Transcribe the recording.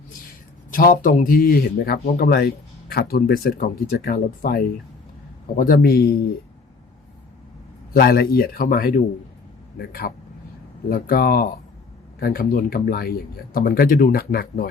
ชอบตรงที่เห็นไหมครับว่ากำไรขาดทุนเบ็ดเสร็จของกิจการรถไฟ เขาก็จะมี รายละเอียดเข้ามาให้ดู นะครับ แล้วก็ การคำนวณกำไรอย่างเงี้ย แต่มันก็จะดูหนักๆหน่อย